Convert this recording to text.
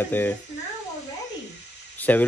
Now already. Several.